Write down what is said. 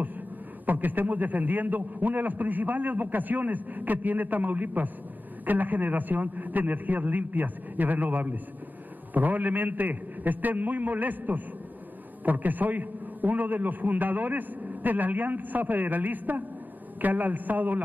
Porque estemos defendiendo una de las principales vocaciones que tiene Tamaulipas, que es la generación de energías limpias y renovables. Probablemente estén muy molestos porque soy uno de los fundadores de la Alianza Federalista que ha alzado la